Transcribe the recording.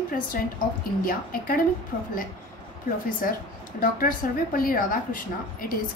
President of India, Academic Professor Dr. Sarvepalli Radhakrishna. It is